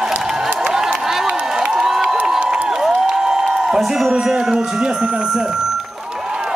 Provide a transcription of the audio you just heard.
Спасибо, друзья, это был чудесный концерт.